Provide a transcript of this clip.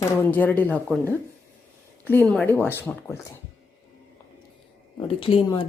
ಥರ ಒಂದು ಜರಡಿಲಿ ಹಾಕ್ಕೊಂಡು ಕ್ಲೀನ್ ಮಾಡಿ ವಾಶ್ ಮಾಡ್ಕೊಳ್ತೀನಿ. ನೋಡಿ, ಕ್ಲೀನ್ ಮಾಡಿ.